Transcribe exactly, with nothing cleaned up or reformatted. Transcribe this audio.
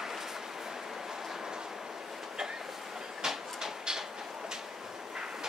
(no speech)